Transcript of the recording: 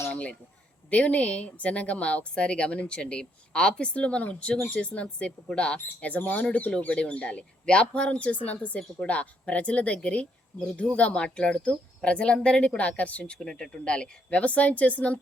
అనలేదు. దేవుని జనాంగమా, ఒకసారి గమనించండి. ఆఫీసులో మనం ఉద్యోగం చేసినంతసేపు కూడా యజమానుడికి లోబడి ఉండాలి. వ్యాపారం చేసినంతసేపు కూడా ప్రజల దగ్గర మృదువుగా మాట్లాడుతూ ప్రజలందరినీ కూడా ఆకర్షించుకునేటట్టు ఉండాలి. వ్యవసాయం చేసినంత.